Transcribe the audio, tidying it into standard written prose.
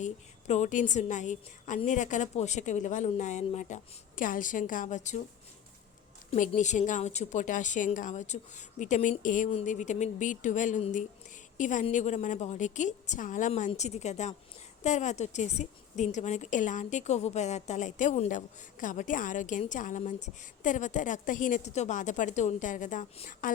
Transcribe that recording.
Proteins ఉన్నాయి, అన్ని రకాల పోషక విలువలు ఉన్నాయన్నమాట. కాల్షియం కావచ్చు, మెగ్నీషియం కావచ్చు, పొటాషియం కావచ్చు, విటమిన్ ఏ ఉంది, విటమిన్ B12 ఉంది. ఇవన్నీ కూడా మన బాడీకి చాలా మంచిది కదా. తర్వాత వచ్చేసి దీంట్లో మనకు ఎలాంటి కొవ్వు పదార్థాలు అయితే ఉండవు కాబట్టి ఆరోగ్యానికి చాలా మంచి. తర్వాత రక్తహీనతతో బాధపడుతూ ఉంటారు కదా.